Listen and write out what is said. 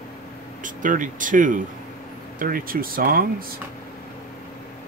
32 songs.